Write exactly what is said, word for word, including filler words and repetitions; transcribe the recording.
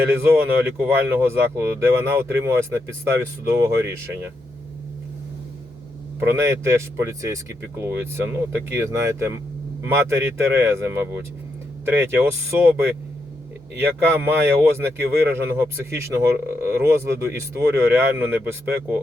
Спеціалізованого лікувального закладу, де вона утримувалась на підставі судового рішення. Про неї теж поліцейські піклуються. Ну, такі, знаєте, матері Терези, мабуть. Третє. Особи, яка має ознаки вираженого психічного розладу і створює реальну небезпеку.